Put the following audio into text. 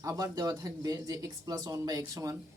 আবার দেওয়া থাকবে যে x plus one by x সমান।